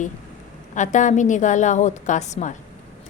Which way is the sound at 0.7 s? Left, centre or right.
Left.